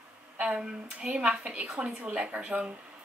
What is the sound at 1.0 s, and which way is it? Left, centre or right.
A woman's voice, right.